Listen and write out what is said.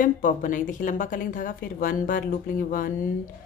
हम पफ बनाएंगे। देखिए लंबा कर लेंगे धागा, फिर 1 बार लूप लेंगे, 1।